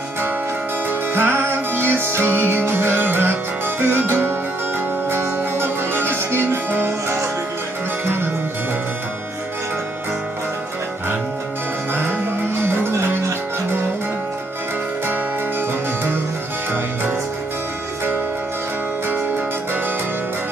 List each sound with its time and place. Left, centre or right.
0.8 s music: right
11.9 s music: right